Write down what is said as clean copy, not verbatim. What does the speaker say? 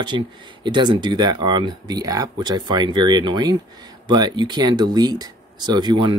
It doesn't do that on the app, which I find very annoying, but you can delete. So if you want